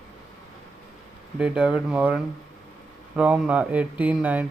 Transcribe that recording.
D. David Moran. From 1890.